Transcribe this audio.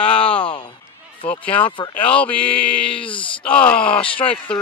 Full count for Elbies. Oh, strike three.